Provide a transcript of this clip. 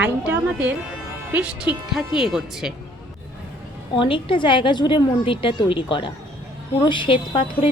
লাইনটা আমাদের বেশ ঠিকঠাকই এগোচ্ছে। অনেকটা জায়গা জুড়ে মন্দিরটা তৈরি করা, পুরো শ্বেত পাথরের।